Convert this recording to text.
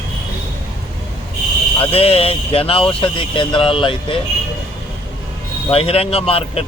అదే జన ఔషధి కేంద్రాల్లో అయితే బహిరంగ మార్కెట్.